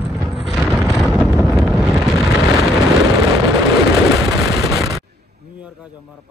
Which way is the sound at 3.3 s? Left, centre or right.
Centre.